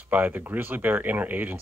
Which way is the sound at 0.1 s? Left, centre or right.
Right.